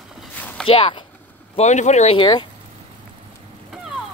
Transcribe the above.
Jack, you want me to put it right here? No.